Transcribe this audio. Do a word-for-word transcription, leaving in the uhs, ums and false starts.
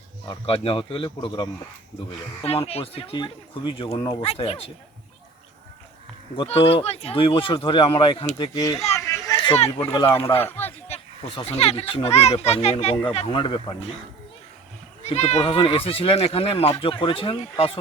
আর কাজ না হতে গেলে পুরো গ্রাম ডুবে যাবে। বর্তমান পরিস্থিতি খুবই জঘন্য অবস্থায় আছে। গত দুই বছর ধরে আমরা এখান থেকে সব রিপোর্টগুলো আমরা প্রশাসনকে দিচ্ছি নদীর ব্যাপার নিয়ে, গঙ্গা ভাঙার ব্যাপার নিয়ে। কিন্তু প্রশাসন এসেছিলেন এখানে, মাপজোক করেছেন, তা।